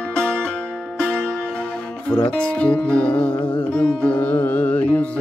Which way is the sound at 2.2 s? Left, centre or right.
Centre.